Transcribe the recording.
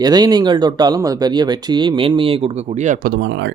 எதை நீங்கள் தொட்டாலும் அது பெரிய வெற்றியை, மேன்மையை கொடுக்கக்கூடிய அற்புதமான நாள்.